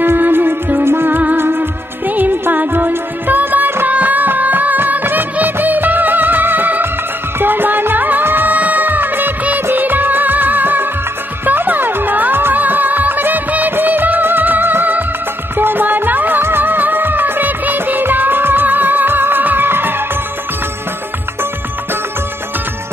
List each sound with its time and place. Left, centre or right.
0.0 s music: right
0.8 s music: right
2.0 s music: right
5.0 s music of bollywood: right
7.3 s music: right
12.5 s music of bollywood: right
15.5 s music: right
16.4 s music of bollywood: right